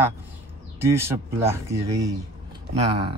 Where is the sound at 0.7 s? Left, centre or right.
Centre.